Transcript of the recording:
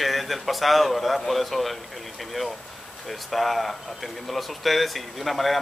Que es del pasado, ¿verdad? Por eso el ingeniero está atendiéndolos a ustedes y de una manera.